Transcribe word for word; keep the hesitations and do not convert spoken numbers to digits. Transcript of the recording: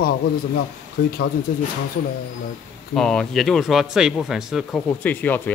好或者怎么样，可以调整这些参数来来。哦，也就是说这一部分是客户最需要主要。